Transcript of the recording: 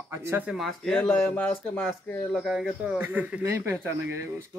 अच्छा से मास्क ये मास्क लगाएंगे तो नहीं पहचानेंगे उसको।